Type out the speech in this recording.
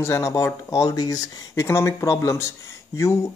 And about all these economic problems, you